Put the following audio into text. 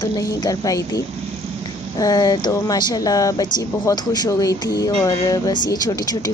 तो नहीं कर पाई थी। तो माशाल्लाह बच्ची बहुत खुश हो गई थी और बस ये छोटी छोटी।